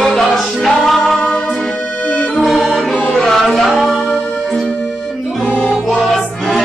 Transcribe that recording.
Da Stand, du nur allein, du warst.